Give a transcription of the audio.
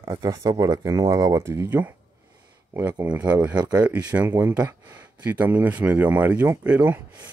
Acá está para que no haga batidillo. Voy a comenzar a dejar caer y se dan cuenta, sí, también es medio amarillo, pero